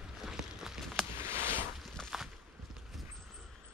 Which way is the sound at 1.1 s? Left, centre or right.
Right.